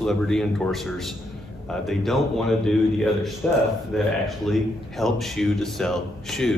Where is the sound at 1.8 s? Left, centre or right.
Centre.